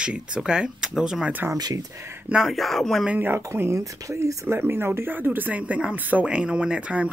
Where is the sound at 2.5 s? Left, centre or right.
Centre.